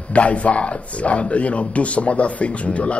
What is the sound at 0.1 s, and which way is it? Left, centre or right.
Speech, left.